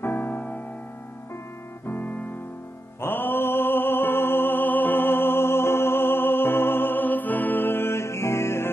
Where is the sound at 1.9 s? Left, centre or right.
Left.